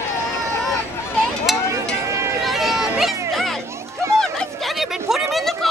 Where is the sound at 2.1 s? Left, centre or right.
Right.